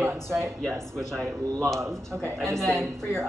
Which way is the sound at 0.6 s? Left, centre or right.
Centre.